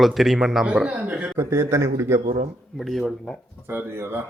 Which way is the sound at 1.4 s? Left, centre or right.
Right.